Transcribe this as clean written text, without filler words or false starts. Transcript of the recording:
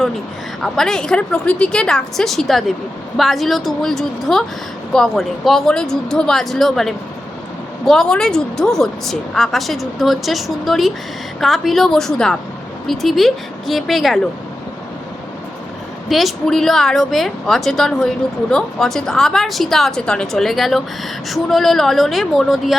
মানে এখানে প্রকৃতিকে ডাকছে সীতা দেবী। বাজিল তুমুল যুদ্ধ গগনে, গগনে যুদ্ধ বাজলো, মানে গগনে যুদ্ধ হচ্ছে, আকাশে যুদ্ধ হচ্ছে। সুন্দরী কাঁপিল বসুধা, পৃথিবী কেঁপে গেল। দেশ পুরিল আরবে, অচেতন হইনু পুনঃ, আবার সীতা অচেতনে চলে গেল। শুনল ললনে মন দিয়া।